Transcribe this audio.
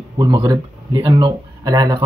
والمغرب، لأنه العلاقة.